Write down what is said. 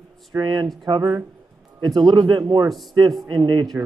strand cover. It's a little bit more stiff in nature.